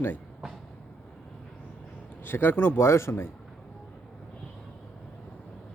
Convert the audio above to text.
নাই, শেখার কোনো বয়সও নাই।